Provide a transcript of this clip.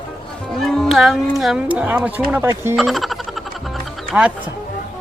আমার সোনা পাখি। আচ্ছা।